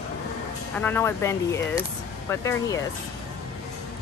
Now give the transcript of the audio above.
I don't know what Bendy is, but there he is.